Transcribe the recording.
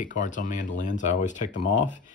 Pickguards on mandolins, I always take them off.